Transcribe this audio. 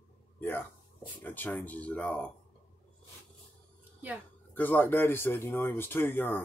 Yeah, it changes it all. Yeah. Because like Daddy said, you know, he was too young.